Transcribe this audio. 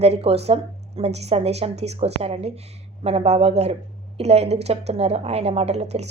అందరి కోసం మంచి సందేశం తీసుకొచ్చారండి మన బాబాగారు. ఇలా ఎందుకు చెప్తున్నారో ఆయన మాటల్లో తెలుసు.